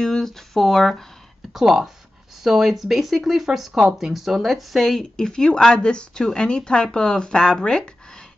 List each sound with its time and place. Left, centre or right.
0.0 s speech: centre
1.5 s speech: centre
5.1 s speech: centre